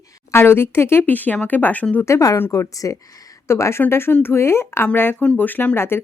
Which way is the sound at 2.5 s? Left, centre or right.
Left.